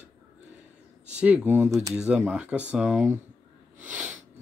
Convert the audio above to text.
Segundo diz a marcação.